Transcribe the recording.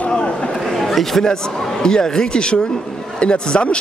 Ich finde das hier richtig schön in der Zusammenstellung.